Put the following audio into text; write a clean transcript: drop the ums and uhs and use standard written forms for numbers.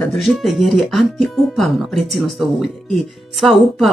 Držite jer je antiupalno ricinusovo ulje i sva upala.